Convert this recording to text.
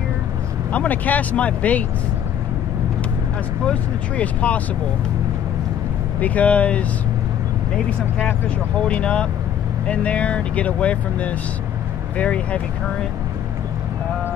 I'm gonna cast my bait as close to the tree as possible because maybe some catfish are holding up in there to get away from this very heavy current.